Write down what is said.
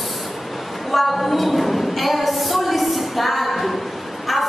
O aluno era solicitado a